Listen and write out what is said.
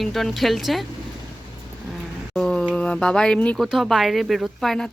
Badminton খেলছে। তো বাবা এমনি কোথাও বাইরে বেরোতে পায় না।